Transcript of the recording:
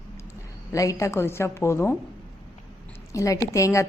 லைட்டாக கொதிச்சா போதும். இல்லாட்டி தேங்காய்.